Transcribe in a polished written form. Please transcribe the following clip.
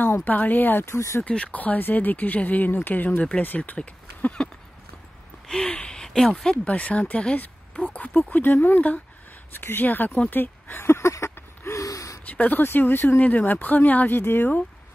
En parler à tous ceux que je croisais dès que j'avais une occasion de placer le truc. Et en fait, bah, ça intéresse beaucoup, beaucoup de monde, hein, ce que j'ai raconté. Je sais pas trop si vous vous souvenez de ma première vidéo.